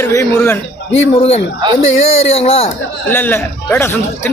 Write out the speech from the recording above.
We Murugan. We Murugan. எந்த இதே ஏரியாங்களா? இல்லை இல்லை, வேடசந்தூர்.